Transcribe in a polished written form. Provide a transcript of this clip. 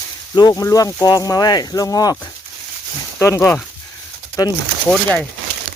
ลูกมันร่วงกองมาไว้แล้วงอก ต้นก็ ต้นโคนใหญ่